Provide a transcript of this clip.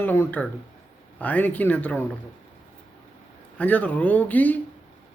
ఉంటాడు, ఆయనకి నిద్ర ఉండదు. అంచేత రోగి.